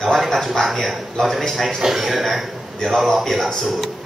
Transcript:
แต่ว่าในปัจจุบันเนี่ยเราจะไม่ใช้คำนี้แล้วนะ เดี๋ยวเรารอเปลี่ยนหลักสูตร